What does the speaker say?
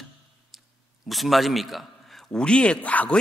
무슨 말입니까? 우리의 과거에